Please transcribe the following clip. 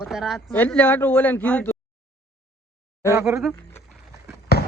એટલે હાટું ઓલાને કીધું તું. કરો તો.